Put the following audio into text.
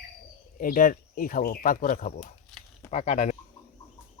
এটার ই খাবো, পাকোড়া খাবো। পাকাটা।